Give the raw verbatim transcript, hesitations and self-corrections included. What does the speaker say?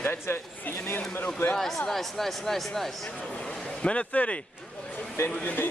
That's it. Get your knee in the middle, Glenn. Nice, nice, nice, nice, nice. Minute thirty. Bend with your knee.